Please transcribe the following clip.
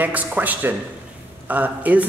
Next question. Is